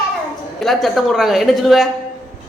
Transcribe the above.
எல்லாரும் சத்தம் போடுறாங்க, என்ன சொல்லுவ?